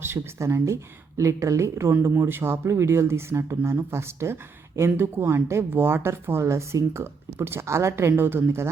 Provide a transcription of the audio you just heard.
చూపిస్తానండి. లిటరల్లీ 2-3 షాపులు వీడియోలు తీసినట్టున్నాను ఫస్ట్. ఎందుకు అంటే water fall sync ఇప్పుడు చాలా ట్రెండ్ అవుతుంది కదా.